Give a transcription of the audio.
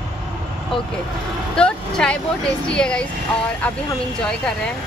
Okay, तो चाय बहुत टेस्टी है गाइस और अभी हम इंजॉय कर रहे हैं।